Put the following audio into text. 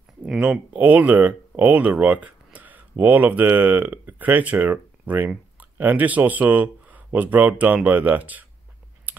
No, older rock wall of the crater rim, and this also was brought down by that.